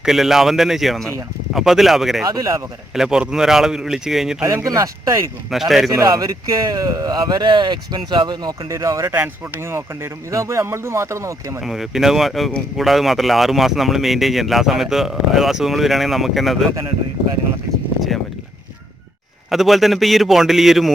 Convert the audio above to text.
എല്ലാം അവൻ തന്നെ ചെയ്യണം. ചെയ്യണം. അപ്പോൾ അത് ലാഭകരമായിരിക്കും. അത് ലാഭകരം. അല്ല, പുറത്തുനിന്ന് ഒരാളെ വിളിച്ചു കഴിഞ്ഞിട്ട് അത് നമുക്ക് നഷ്ടമായിരിക്കും. നഷ്ടമായിരിക്കും. കാരണം വെച്ചാൽ അവർക്ക് അവരെ എക്സ്പെൻസ് അവർ നോക്കേണ്ടി വരും, അവരെ ട്രാൻസ്പോർട്ടിങ് നോക്കേണ്ടി വരും. ഇതാകുമ്പോൾ നമ്മളത് മാത്രം നോക്കിയാൽ മതി. നമുക്ക് പിന്നെ അത് കൂടാതെ മാത്രമല്ല, 6 മാസം നമ്മൾ മെയിൻറ്റെയിൻ ചെയ്യണില്ല. ആ സമയത്ത് അസുഖങ്ങൾ വരികയാണെങ്കിൽ നമുക്ക് തന്നെ അത് തന്നെ കാര്യങ്ങളൊക്കെ ചെയ്യും. ചെയ്യാൻ പറ്റില്ല. അതുപോലെ തന്നെ ഇപ്പോൾ ഈ ഒരു പോണ്ടിൽ ഈ ഒരു